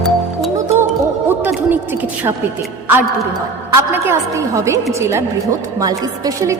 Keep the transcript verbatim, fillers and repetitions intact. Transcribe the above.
উন্নত ও অত্যাধুনিক চিকিৎসা পেতে আর দূরে নয়, আপনাকে আসতেই হবে জেলার বৃহৎ মাল্টি স্পেশালিটি।